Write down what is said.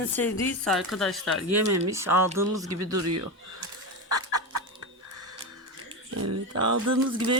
Sevdiyse arkadaşlar yememiş, aldığımız gibi duruyor. Evet, aldığımız gibi.